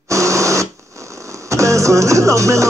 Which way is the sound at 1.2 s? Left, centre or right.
Right.